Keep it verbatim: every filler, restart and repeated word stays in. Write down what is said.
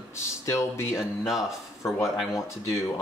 Still be enough for what I want to do.